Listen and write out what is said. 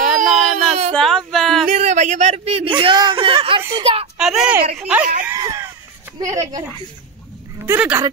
ना ना सब। मेरे भैया बर्फी दियो मैं। अरे तू जा। अरे मेरे घर की, तेरे घर।